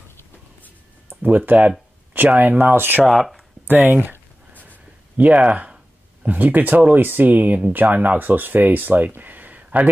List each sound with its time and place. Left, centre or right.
1.2 s speech: right
3.1 s speech: centre
3.6 s a sound: right
6.2 s speech: right